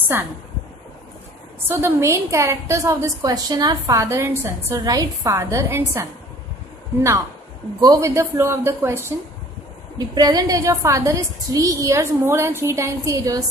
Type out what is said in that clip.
Son. So the main characters of this question are father and son. So write father and son. Now go with the flow of the question. The present age of father is 3 years more than 3 times the age of